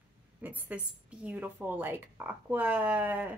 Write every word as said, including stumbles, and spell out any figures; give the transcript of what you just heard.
It's this beautiful like aqua.